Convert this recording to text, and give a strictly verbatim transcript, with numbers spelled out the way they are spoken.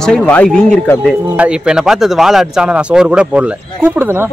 Side வாய் வீங்கிருக்கு அப்படியே. இப்போ என்ன பார்த்து அது வாழை அடிச்சானா நான் சோறு கூட போடல. கூப்பிடுதுண்ணா.